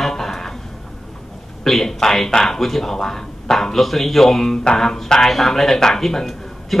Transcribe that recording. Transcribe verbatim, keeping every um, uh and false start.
น้าตา เปลี่ยนไปตามวุฒิภาวะ ตามรสนิยม ตามสไตล์ตามอะไรต่างๆ ที่มันที่